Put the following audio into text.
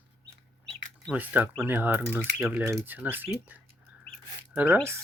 Ось так вони гарно з'являються на світ. Раз.